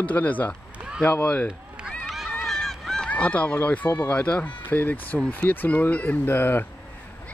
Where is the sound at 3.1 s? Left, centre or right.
Centre.